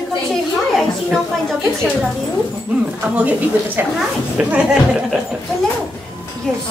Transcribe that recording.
Come say hi. I seen all kinds of pictures of you. I'm gonna get beat with the sound. Hi. Hello. Yes.